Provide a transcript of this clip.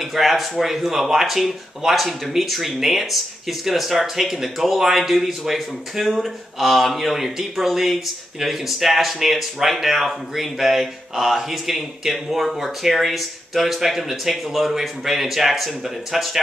Grabs for you. Who am I watching? I'm watching Demetri Nance. He's going to start taking the goal line duties away from Kuhn. You know, in your deeper leagues, you know, you can stash Nance right now from Green Bay. He's getting more and more carries. Don't expect him to take the load away from Brandon Jackson, but in touchdown